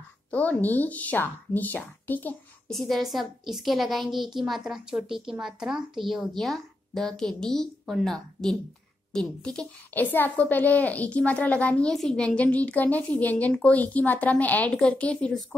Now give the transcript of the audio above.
तो निशा, निशा, ठीक है। इसी तरह से अब इसके लगाएंगे ई की मात्रा, छोटी की मात्रा, तो ये हो गया द के दी और न, दिन, दिन, ठीक है। ऐसे आपको पहले ई की मात्रा लगानी है, फिर व्यंजन रीड करने हैं, फिर व्यंजन को ई की मात्रा में ऐड करके फिर उसको।